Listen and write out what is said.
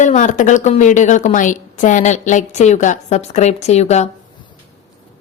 വാർത്തകൾക്കും വീഡിയോകൾക്കുമായി channel like ചെയ്യുക, subscribe ചെയ്യുക.